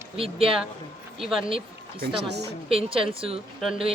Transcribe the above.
విద్య ఇవన్నీ ఇస్తామని, పెన్షన్స్ 2000.